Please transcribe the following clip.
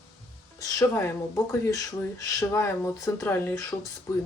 Зшиваємо бокові шви, зшиваємо центральний шов спинки.